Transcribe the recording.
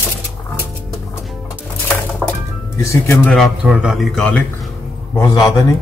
इसी के अंदर आप थोड़ा डालिए गार्लिक, बहुत ज़्यादा नहीं।